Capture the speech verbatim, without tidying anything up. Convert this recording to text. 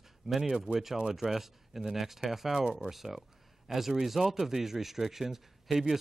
many of which I'll address in the next half hour or so. As a result of these restrictions, habeas